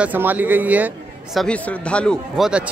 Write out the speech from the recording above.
संभाली गई है। सभी श्रद्धालु बहुत अच्छी।